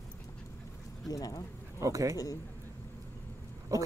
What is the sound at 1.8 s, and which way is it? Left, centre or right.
Speech, right.